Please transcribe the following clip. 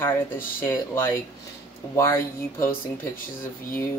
Tired of this shit. Like, why are you posting pictures of you?